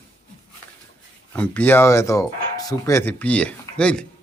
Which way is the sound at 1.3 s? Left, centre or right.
Centre.